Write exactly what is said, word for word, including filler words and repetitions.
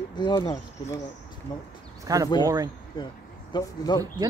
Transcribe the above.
They are nice, but not not. It's kind of boring. Yeah. Not, not, You're